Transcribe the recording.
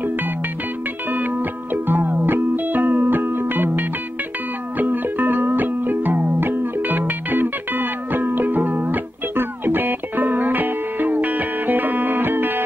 (no speech)